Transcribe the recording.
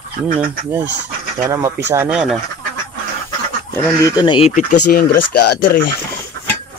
Yun, oh, guys. Sana mapisa na yan ah. Pero dito naipit kasi yung grass cutter eh.